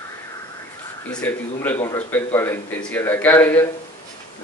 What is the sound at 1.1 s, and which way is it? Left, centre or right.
A man's voice, centre.